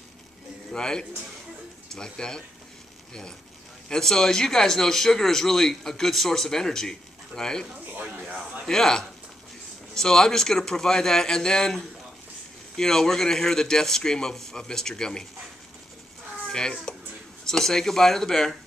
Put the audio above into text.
Right? Do you like that? Yeah. And so as you guys know, sugar is really a good source of energy, right? Oh, yeah. Yeah. So I'm just going to provide that, and then, you know, we're going to hear the death scream of Mr. Gummy. Okay? So say goodbye to the bear.